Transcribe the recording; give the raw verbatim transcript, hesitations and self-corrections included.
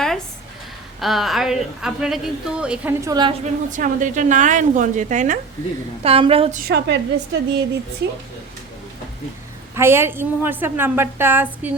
আর আপনারা কিন্তু এখানে চলে আসবেন হচ্ছে আমাদের এটা নারায়ণগঞ্জে, তাই না? তা আমরা হচ্ছে সব অ্যাড্রেসটা দিয়ে দিচ্ছি। ভাইয়ার ইমো হোয়াটসঅ্যাপ নাম্বারটা স্ক্রিনে।